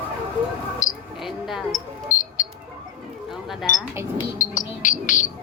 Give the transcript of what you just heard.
Kain da. Kaon ka da? Ay, ming, ming.